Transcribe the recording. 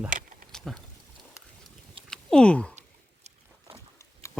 오.